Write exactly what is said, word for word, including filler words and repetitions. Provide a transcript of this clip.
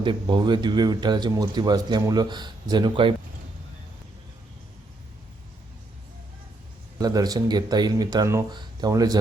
भव्य दिव्य विठ्ठलाची मूर्ती बसल्यामुळं जणू काही दर्शन घेता येईल मित्रांनो. त्यामुळे.